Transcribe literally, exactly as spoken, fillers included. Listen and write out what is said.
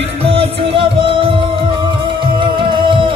Macera.